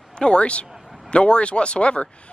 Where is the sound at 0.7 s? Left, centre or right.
Centre.